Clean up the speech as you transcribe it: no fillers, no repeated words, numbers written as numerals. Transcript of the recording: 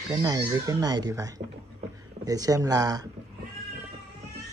Cái này với cái này thì phải. Để xem là.